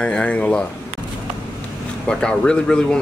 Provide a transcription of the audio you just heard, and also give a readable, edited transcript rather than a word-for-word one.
I ain't gonna lie. Like, I really, really want